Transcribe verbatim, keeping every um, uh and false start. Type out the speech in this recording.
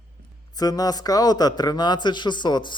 Ціна скаута тринадцять тисяч шістсот.